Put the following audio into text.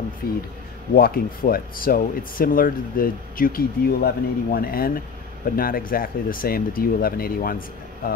Feed walking foot. So it's similar to the Juki DU1181N, but not exactly the same. The DU1181's